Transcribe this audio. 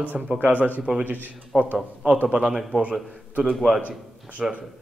Palcem pokazać i powiedzieć: oto, oto baranek Boży, który gładzi grzechy.